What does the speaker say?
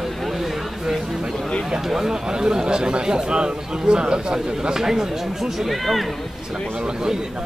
Hacer una de salto atrás. Se la juega al blanco.